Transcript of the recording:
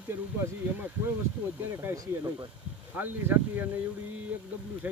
અત્યારે ઊભા છીએ એમાં કોઈ વસ્તુ અત્યારે કાંઈ છે નહીં. હાલની છાતી અને એવડી એક ડબલું.